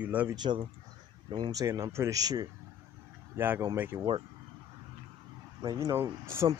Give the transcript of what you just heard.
You love each other. You know what I'm saying? I'm pretty sure y'all gonna make it work. Man, you know, some